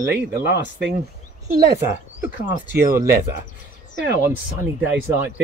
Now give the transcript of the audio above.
The last thing, leather. Look after your leather. Now, on sunny days like